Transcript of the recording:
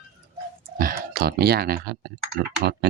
ถอดไม่ยากนะครับ น็อตมัน